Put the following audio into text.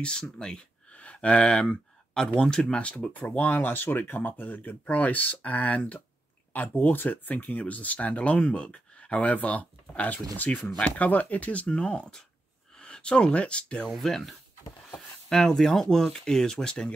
Recently. I'd wanted Masterbook for a while. I saw it come up at a good price, and I bought it thinking it was a standalone book. However, as we can see from the back cover, it is not. So let's delve in. Now, the artwork is West End.